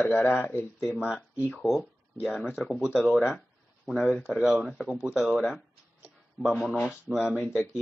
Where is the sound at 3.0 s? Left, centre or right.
Centre.